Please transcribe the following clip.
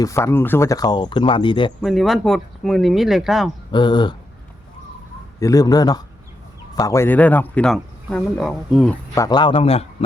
ฝันรู้สึกว่าจะเข้าเพื่อนบ้านดีเด้ มื้อนี้วันพุธ มื้อนี้มีเลขลาว เออ เออ อย่าลืมเด้อเนาะ ฝากไว้เด้อเนาะพี่น้อง มามันออก ฝากลาวนำเนี่ย